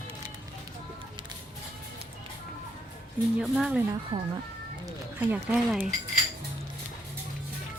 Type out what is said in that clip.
มีเยอะมากเลยนะของอะ ใครอยากได้อะไร